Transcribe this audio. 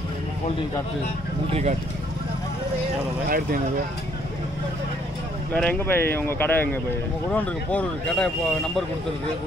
Folding காட்டு, military காட்டு. எவ்வளோ பாய்? 1500. வேறு எங்கே போய் உங்கள் கடை எங்கே போய்? நம்ம குடோன் இருக்குது, போரூர். கேட்டால் இப்போ நம்பர் கொடுத்துருது.